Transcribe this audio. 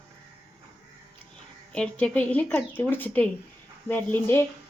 ഇടത്തെ കയ്യിൽ കട്ടി പിടിച്ചിട്ടേ വിരലിന്റെ.